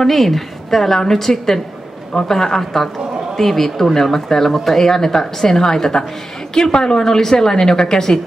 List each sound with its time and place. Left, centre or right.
0.0 s a woman's voice: centre